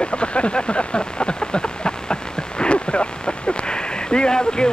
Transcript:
You have a good